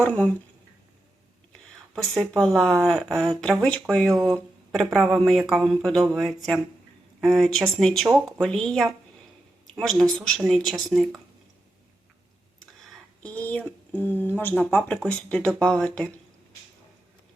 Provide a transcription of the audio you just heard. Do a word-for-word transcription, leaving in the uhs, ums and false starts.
Форму посипала травичкою, приправами, яка вам подобається, часничок, олія, можна сушений часник. І можна паприку сюди додати.